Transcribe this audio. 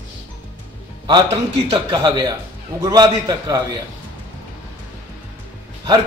आतंकी तक कहा गया, उग्रवादी तक कहा गया। हर